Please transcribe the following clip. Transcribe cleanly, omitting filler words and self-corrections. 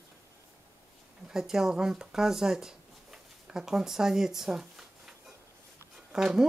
Хотела вам показать, как он садится в кормушку.